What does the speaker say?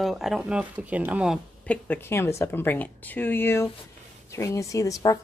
I don't know if we can, I'm going to pick the canvas up and bring it to you so you can see the sparkly.